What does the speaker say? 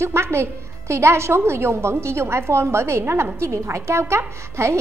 Trước mắt đi thì đa số người dùng vẫn chỉ dùng iPhone bởi vì nó là một chiếc điện thoại cao cấp, thể hiện.